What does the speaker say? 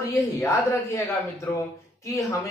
ये याद रखिएगा मित्रों कि हमें।